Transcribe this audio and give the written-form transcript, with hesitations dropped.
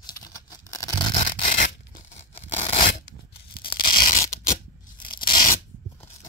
(no speech)